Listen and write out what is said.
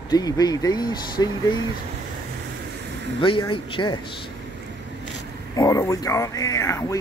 DVDs, CDs, VHS. What have we got here? We